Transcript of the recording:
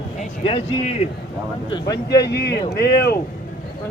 80, 85, 90.